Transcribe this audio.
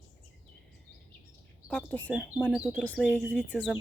Кактуси у мене тут росли, я їх звідси забрала.